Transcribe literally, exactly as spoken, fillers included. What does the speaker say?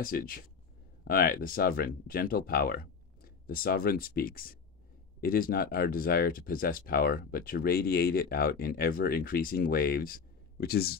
Message. All right, the Sovereign, gentle power. The Sovereign speaks. It is not our desire to possess power, but to radiate it out in ever-increasing waves, which is